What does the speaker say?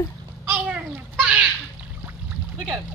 Look at him.